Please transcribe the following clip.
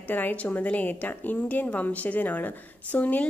ഡയറക്ടറായി ചുമതലയേറ്റ ഇന്ത്യൻ വംശജനാണ് സുനിൽ.